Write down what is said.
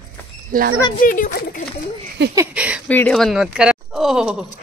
ला। तो मैं वीडियो बंद कर दूंगा। वीडियो बंद मत कर। ओह।